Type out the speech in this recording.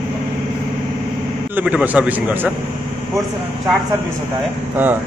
किलोमिटरमा servicing गर्छ? चार service होता है।